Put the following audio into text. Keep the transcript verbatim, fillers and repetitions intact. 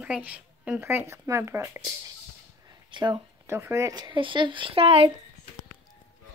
Pranks and prank my brothers. So don't forget to subscribe.